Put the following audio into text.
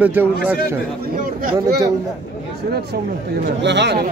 داوي معاك لا داوي معاك.